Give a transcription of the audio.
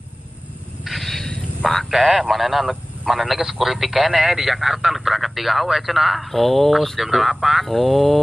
Make, manehna ge security keneh di Jakarta berangkat digawe cenah. Oh, jam 8. Oh.